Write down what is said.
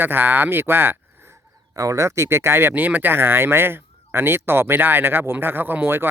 จะถามอีกว่า เอาแล้วติดไกลๆแบบนี้มันจะหายไหมอันนี้ตอบไม่ได้นะครับผมถ้าเขาขโมยก็